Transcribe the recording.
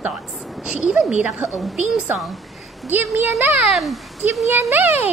Thoughts. She even made up her own theme song. Give me an M! Give me an A!